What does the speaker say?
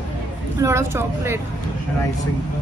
A lot of chocolate. And icing.